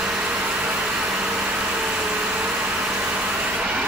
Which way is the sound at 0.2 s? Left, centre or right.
Right.